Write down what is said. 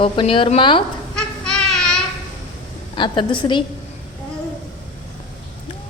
Open your mouth. आता दुसरी.